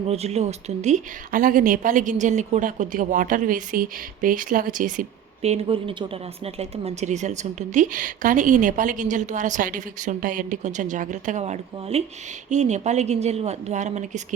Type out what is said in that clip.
రోజుల్లో వస్తుంది. అలాగే నేపాలీ గింజల్ని కూడా కొద్దిగా వాటర్ వేసి పేస్ట్ లాగా చేసి పేను కొరికిన చోట రాసినట్లయితే మంచి రిజల్ట్స్ ఉంటుంది. కానీ ఈ నేపాలీ గింజల ద్వారా సైడ్ ఎఫెక్ట్స్ ఉంటాయండి, కొంచెం జాగ్రత్తగా వాడుకోవాలి. ఈ నేపాలీ గింజల ద్వారా మనకి స్కిన్